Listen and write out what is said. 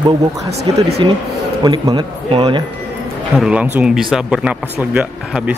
Bau-bau khas gitu di sini. Unik banget mallnya. Aduh, langsung bisa bernapas lega habis.